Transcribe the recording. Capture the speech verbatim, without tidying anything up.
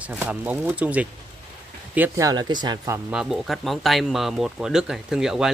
Sản phẩm ống hút dung dịch. Tiếp theo là cái sản phẩm mà bộ cắt móng tay M một của Đức này, thương hiệu.